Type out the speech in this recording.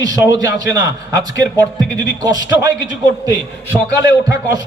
সহজে আসে না। আজকের পর থেকে যদি কষ্ট হয় কিছু করতে, সকালে ওঠা কষ্ট।